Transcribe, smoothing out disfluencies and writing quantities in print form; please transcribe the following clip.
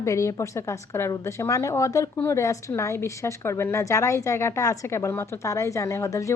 বেরিয়ে পড়ছে কাজ করার উদ্দেশ্যে। মানে ওদের কোনো রেস্ট নাই, বিশ্বাস করবেন না। যারা এই জায়গাটা আছে কেবলমাত্র তারাই জানে ওদের যে।